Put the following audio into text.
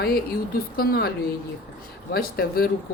І удосконалює їх. Бачите, ви руку.